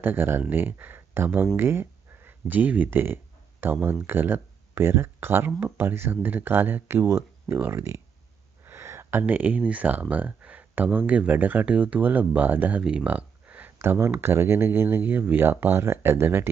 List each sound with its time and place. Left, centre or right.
0.0 s speech: right
8.6 s a sound: right
9.2 s speech: centre
13.7 s speech: right